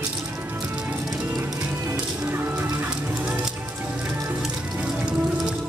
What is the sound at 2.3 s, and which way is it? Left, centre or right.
Music, right.